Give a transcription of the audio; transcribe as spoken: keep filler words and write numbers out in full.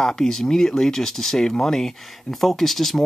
Copies immediately just to save money and focus just more.